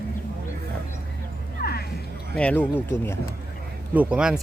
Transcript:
ครับ แม่ลูกลูกตัวเมีย ลูกประมาณ